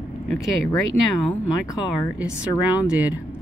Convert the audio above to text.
Okay, right now my car is surrounded